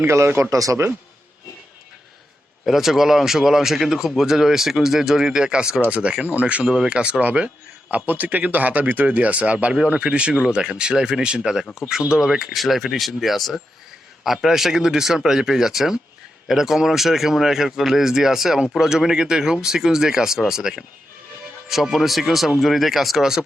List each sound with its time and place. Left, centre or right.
0.5 s speech: right
2.6 s speech: centre; by 6.7 s right
6.7 s speech: centre